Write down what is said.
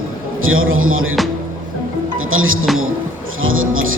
জিয়াউর রহমানের 43তম শাহাদত বার্ষিকী।